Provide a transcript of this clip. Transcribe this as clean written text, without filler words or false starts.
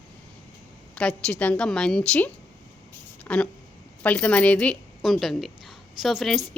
ఖచ్చితంగా మంచి ఫలితం అనేది ఉంటుంది. So friends.